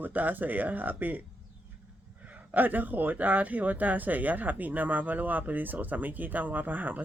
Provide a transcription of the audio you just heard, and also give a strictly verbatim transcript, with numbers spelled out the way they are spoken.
ตาเสยยถาปิ อาจจะโขตาเทวตาเสยยถาปินามาปะวาปริโสสมิจิตังวาพหัง